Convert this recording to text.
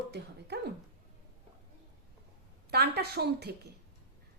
করতে হবে, কেমন? তানটা সোম থেকে।